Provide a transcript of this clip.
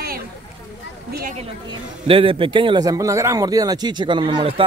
Diga que lo quiere. Desde pequeño le sembré una gran mordida en la chiche cuando me molestaba.